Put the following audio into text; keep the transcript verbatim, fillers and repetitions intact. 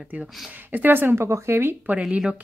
Este va a ser un poco heavy por el hilo.